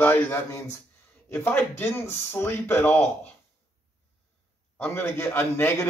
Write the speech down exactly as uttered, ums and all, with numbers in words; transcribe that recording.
Value, that means if I didn't sleep at all, I'm gonna get a negative.